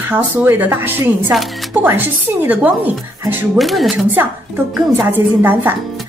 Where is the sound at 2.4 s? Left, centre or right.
Right.